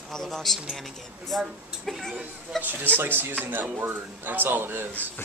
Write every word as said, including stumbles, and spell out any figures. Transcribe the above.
All about shenanigans. She just likes using that word. That's all it is.